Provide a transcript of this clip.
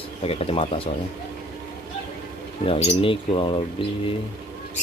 Pakai kacamata soalnya. Yang ini kurang lebih.